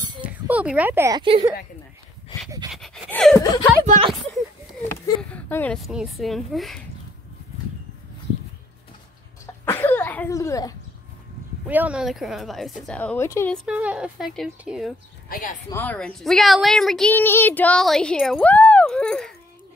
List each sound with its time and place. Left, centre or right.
0.2 s speech: centre
2.7 s dog: centre
3.8 s a sound: right
5.0 s a woman's voice: centre
9.7 s cough: centre
11.6 s a woman's voice: centre
13.7 s a woman's voice: centre
15.2 s speech: left
15.7 s a woman's voice: centre